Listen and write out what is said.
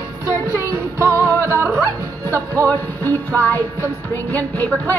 Searching for the right support, he tried some string and paper clips.